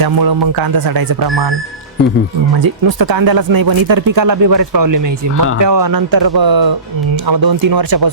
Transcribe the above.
त्यामुळं मग कांदा सडायचं प्रमाण, म्हणजे नुसतं कांद्यालाच नाही पण इतर पिकाला बी बरेच प्रॉब्लेम यायचे. मग तेव्हा नंतर 2-3 वर्षापासून.